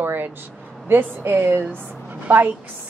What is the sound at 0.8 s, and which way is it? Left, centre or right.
A woman's voice, right.